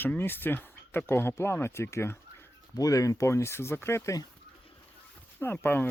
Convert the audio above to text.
Місці такого плану, тільки буде він повністю закритий. Напевно,